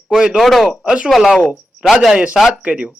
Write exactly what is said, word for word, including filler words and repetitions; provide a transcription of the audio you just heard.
કોઈ દોડો અશ્વ લાવો. રાજાએ સાદ કર્યો.